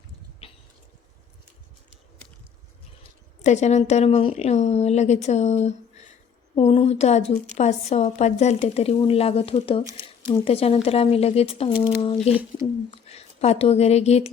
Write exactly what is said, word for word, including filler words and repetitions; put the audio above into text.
त्याच्यानंतर मग लगेच ऊन होतं, अजून पाच सव्वा पाच झाले ते तरी ऊन लागत होतं. मग त्याच्यानंतर आम्ही लगेच घेत पात वगैरे घेतली.